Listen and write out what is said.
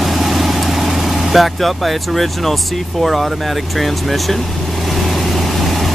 Backed up by its original C4 automatic transmission.